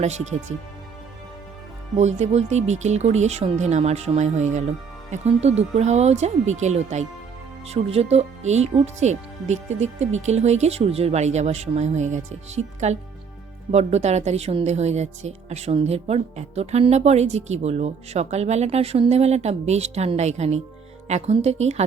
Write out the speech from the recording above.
শিখেছি। বলতে বলতেই বিকেল গড়িয়ে সন্ধে নামার সময় হয়ে গেল। এখন তো দুপুর হাওয়াও যায়, বিকেলও তাই। সূর্য তো এই উঠছে, দেখতে দেখতে বিকেল হয়ে গিয়ে সূর্যের বাড়ি যাওয়ার সময় হয়ে গেছে। শীতকাল, বড্ড তাড়াতাড়ি সন্ধে হয়ে যাচ্ছে। আর সন্ধ্যের পর এত ঠান্ডা পড়ে যে কি বলবো। সকালবেলাটা আর সন্ধেবেলাটা বেশ ঠান্ডা এখানে। এখন থেকেই।